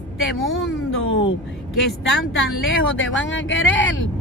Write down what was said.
Este mundo que están tan lejos te van a querer.